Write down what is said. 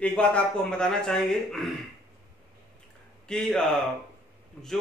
एक बात आपको हम बताना चाहेंगे कि जो